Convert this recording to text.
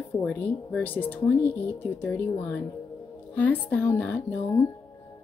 40, verses 28 through 31. Hast thou not known?